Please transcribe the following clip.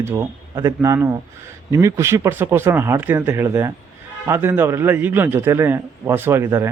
ಇದ್ವು. ಅದಕ್ಕೆ ನಾನು ನಿಮಗೆ ಖುಷಿ ಪಡ್ಸೋಕ್ಕೋಸ್ಕರ ನಾನು ಹಾಡ್ತೀನಿ ಅಂತ ಹೇಳಿದೆ. ಆದ್ದರಿಂದ ಅವರೆಲ್ಲ ಈಗಲೂ ನನ್ನ ಜೊತೆಯಲ್ಲೇ ವಾಸವಾಗಿದ್ದಾರೆ.